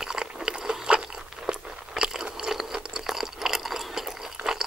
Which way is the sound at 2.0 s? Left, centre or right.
Centre.